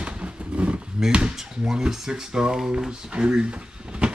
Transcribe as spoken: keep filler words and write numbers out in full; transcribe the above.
Maybe twenty-six dollars, maybe.